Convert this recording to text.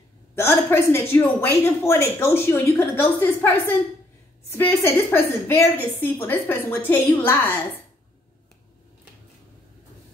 The other person that you're waiting for that ghosts you, or you could have ghosted this person. Spirit said this person is very deceitful. This person will tell you lies.